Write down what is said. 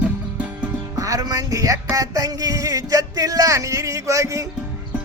ಆರು ಮಂದಿ ಅಕ್ಕ ತಂಗಿ ಜತ್ತಿಲ್ಲ ನೀರಿಗೋಗಿ.